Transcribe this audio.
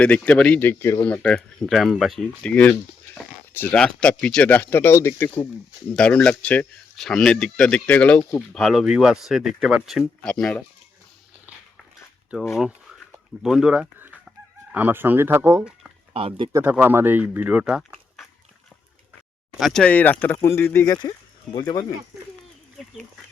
দেখতে পারি যে কীরকম একটা গ্রামবাসী দিকে রাস্তা, পিচের রাস্তাটাও দেখতে খুব দারুণ লাগছে। সামনের দিকটা দেখতে গেলেও খুব ভালো ভিউ আসছে, দেখতে পাচ্ছেন আপনারা। তো বন্ধুরা, আমার সঙ্গে থাকো আর দেখতে থাকো আমার এই ভিডিওটা। আচ্ছা, এই রাস্তাটা কোন দিক দিয়ে গেছে বলতে পারবেন?